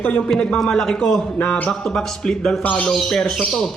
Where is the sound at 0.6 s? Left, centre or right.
Centre.